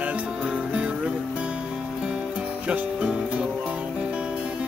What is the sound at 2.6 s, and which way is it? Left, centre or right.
Speech, right.